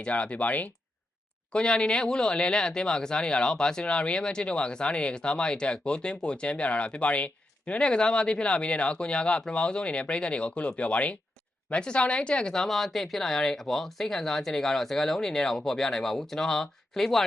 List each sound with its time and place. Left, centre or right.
0.0 s speech: left
1.5 s speech: centre